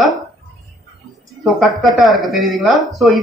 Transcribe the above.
So cut கட்டாக இருக்கு, தெரியுதுங்களா? ஸோ.